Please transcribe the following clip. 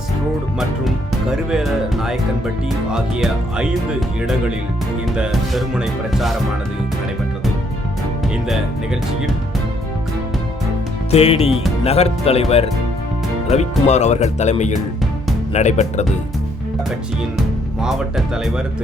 Road மற்றும் கருவேல நாயக்கன்பட்டி ஆகிய 5 இடங்களில் இந்த தெருமுனை பிரச்சாரமானது நடைபெற்றது. இந்த நிகழ்ச்சியில் தேனி நகர் தலைவர் ரவிக்குமார் அவர்கள் தலைமையில் நடைபெற்றது. கட்சியின் மாவட்ட தலைவர்.